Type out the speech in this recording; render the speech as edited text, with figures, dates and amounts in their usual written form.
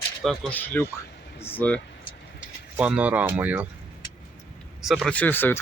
Також люк з панорамою. Все працює, все.